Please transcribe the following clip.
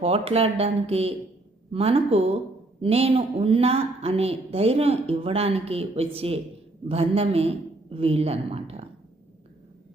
పోట్లాడడానికి, మనకు నేను ఉన్నా అనే ధైర్యం ఇవ్వడానికి వచ్చే బంధమే వీళ్ళనమాట.